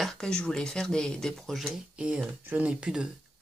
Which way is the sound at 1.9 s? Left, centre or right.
Centre.